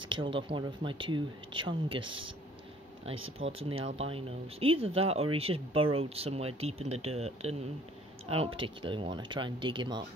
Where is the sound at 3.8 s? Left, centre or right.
Right.